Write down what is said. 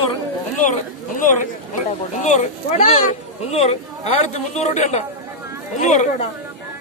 300 300 300 300 300 1300 രൂപ 300.